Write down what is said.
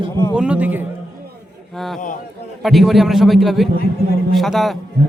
অন্যদিকে পাটিকাবাড়ি আমরা সবাই ক্লাবের সাদা।